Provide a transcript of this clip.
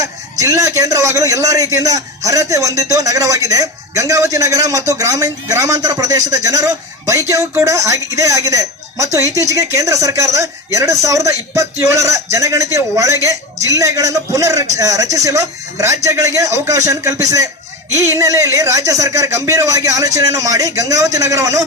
ಜಿಲ್ಲಾ ಕೇಂದ್ರವಾಗಲು ಎಲ್ಲಾ ರೀತಿಯಿಂದ ಅರ್ಹತೆ ಹೊಂದಿದ್ದು ನಗರವಾಗಿದೆ. ಗಂಗಾವತಿ ನಗರ ಮತ್ತು ಗ್ರಾಮಾಂತರ ಪ್ರದೇಶದ ಜನರು ಬಯಕೆಯೂ ಕೂಡ ಇದೇ ಆಗಿದೆ. ಮತ್ತು ಇತ್ತೀಚೆಗೆ ಕೇಂದ್ರ ಸರ್ಕಾರದ 2027ರ ಜನಗಣತಿಯ ಒಳಗೆ ಜಿಲ್ಲೆಗಳನ್ನು ಪುನರ್ ರಚಿಸಲು ರಾಜ್ಯಗಳಿಗೆ ಅವಕಾಶವನ್ನು ಕಲ್ಪಿಸಿದೆ. ಈ ಹಿನ್ನೆಲೆಯಲ್ಲಿ ರಾಜ್ಯ ಸರ್ಕಾರ ಗಂಭೀರವಾಗಿ ಆಲೋಚನೆಯನ್ನು ಮಾಡಿ ಗಂಗಾವತಿ ನಗರವನ್ನು.